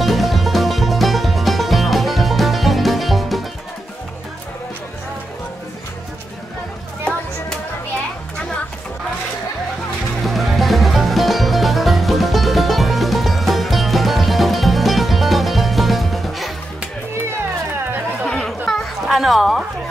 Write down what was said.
Ano.